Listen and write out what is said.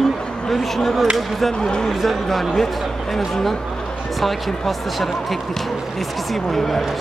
Dönüşünde böyle güzel bir oyun, güzel bir galibiyet. En azından sakin, paslaşarak, teknik, eskisi gibi oynamaya başladık.